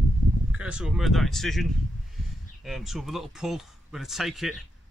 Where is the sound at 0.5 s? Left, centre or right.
Centre.